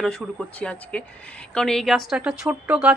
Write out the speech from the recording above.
শুরু করছি আজকে, কারণ এই গাছটা একটা ছোট্ট গাছ।